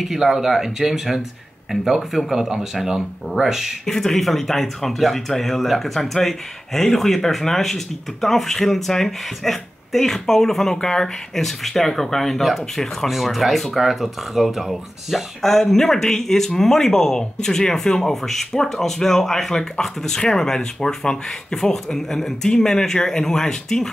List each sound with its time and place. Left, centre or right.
0.0 s speech: centre
3.8 s speech: centre